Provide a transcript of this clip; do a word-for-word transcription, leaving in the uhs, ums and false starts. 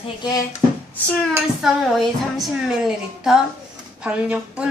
세 개, 식물성 오일 삼십 밀리리터, 박력분.